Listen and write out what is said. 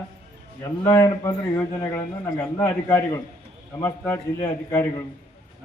ಎಲ್ಲ ಏನಪ್ಪ ಅಂದ್ರೆ ಯೋಜನೆಗಳನ್ನು ನಮ್ಮೆಲ್ಲ ಅಧಿಕಾರಿಗಳು, ಸಮಸ್ತ ಜಿಲ್ಲೆಯ ಅಧಿಕಾರಿಗಳು.